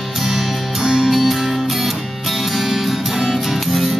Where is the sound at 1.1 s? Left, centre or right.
Centre.